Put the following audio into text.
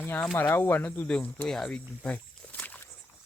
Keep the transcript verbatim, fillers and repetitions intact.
અહીંયા અમારે આવવા નતું દેવું તોય આવી ગયું ભાઈ.